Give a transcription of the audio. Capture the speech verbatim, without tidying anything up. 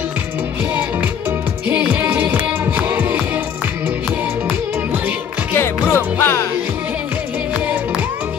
어깨, 무릎, 팔.